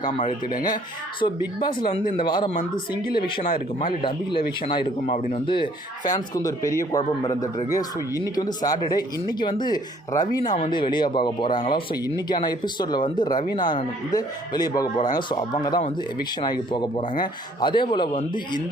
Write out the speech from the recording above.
அழுத்திடுங்க. So big பாஸில் வந்து இந்த வாரம் வந்து சிங்கிள் எவிக்ஷனாக இருக்குமா இல்லை டபுள் எவிக்ஷனாக இருக்குமா அப்படின்னு வந்து ஃபேன்ஸ்க்கு வந்து ஒரு பெரிய குழப்பம் இருந்துட்டு இருக்கு. ஸோ இன்றைக்கி வந்து சாட்டர்டே, இன்றைக்கி வந்து ரவீனா வந்து வெளியே போக போகிறாங்களா? ஸோ இன்றைக்கான எபிசோடில் வந்து ரவீனா வந்து வெளியே போக போகிறாங்க. ஸோ அவங்க தான் வந்து எவிக்ஷன் ஆகி போக போகிறாங்க. அதே போல் வந்து இந்த